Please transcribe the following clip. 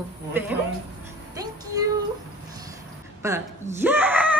Thank you. But yeah.